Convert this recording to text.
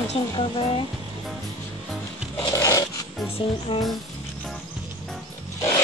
Engine cover, swing arm.